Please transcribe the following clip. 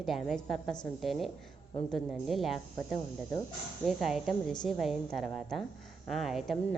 Damage purpose ఉంటేనే ఉంటుందండి, లేకపోతే ఉండదు. మీకు ఐటెం రిసీవ్ అయిన తర్వాత ఆ ఐటెం.